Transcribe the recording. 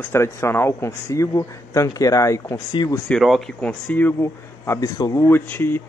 Tradicional consigo, Tanqueray consigo, Ciroc consigo, Absolute.